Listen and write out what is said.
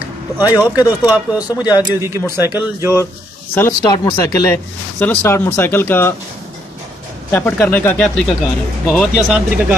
तो I hope के दोस्तों आपको समझ आ गई होगी कि मोटरसाइकिल जो self start motorcycle है, self start motorcycle का टैपट करने का क्या तरीकाकार है। बहुत ही आसान तरीकाकार।